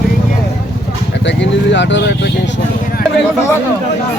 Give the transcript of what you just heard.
একটা কিনে দিই 18, একটা কিনে 16।